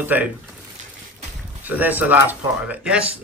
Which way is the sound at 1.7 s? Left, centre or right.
Right.